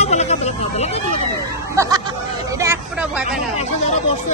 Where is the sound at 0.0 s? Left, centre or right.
Left.